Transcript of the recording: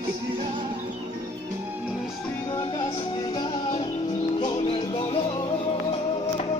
Nos vino a castigar con el dolor.